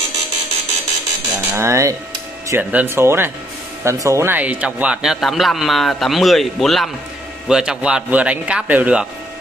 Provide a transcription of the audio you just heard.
Đấy, chuyển tần số này. Tần số này chọc vạt nhá, 85, 80, 45. Vừa chọc vạt vừa đánh cáp đều được.